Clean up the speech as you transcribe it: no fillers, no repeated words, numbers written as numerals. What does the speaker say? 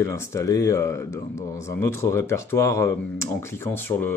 L'installer dans un autre répertoire en cliquant sur le